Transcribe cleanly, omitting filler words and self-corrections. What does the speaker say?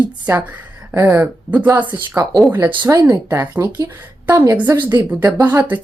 Будь ласочка, огляд швейної техніки. Там, як завжди, буде багато.